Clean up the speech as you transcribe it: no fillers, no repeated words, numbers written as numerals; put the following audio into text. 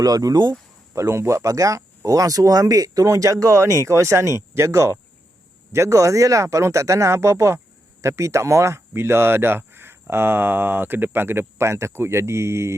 Mula dulu Pak Long buat pagar, orang suruh ambil, tolong jaga ni kawasan ni, jaga. Jaga sajalah, Pak Long tak tanam apa-apa. Tapi tak maulah bila dah ke depan takut jadi.